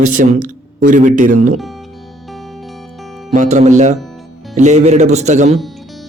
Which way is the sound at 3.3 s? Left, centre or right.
Right.